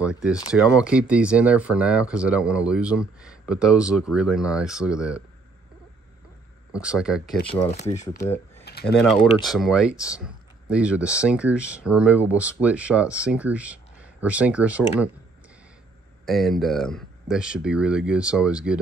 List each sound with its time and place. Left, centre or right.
0.0 s speech: centre
3.2 s a sound: centre
3.9 s speech: centre
6.7 s speech: centre
7.7 s speech: left
8.7 s typing: left
9.0 s speech: centre
16.3 s speech: centre